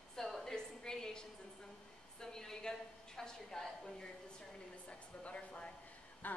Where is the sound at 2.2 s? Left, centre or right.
Centre.